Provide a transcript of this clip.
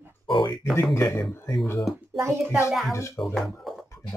Well, he didn't get him. He was a. Like he just fell down. He just fell down. Put him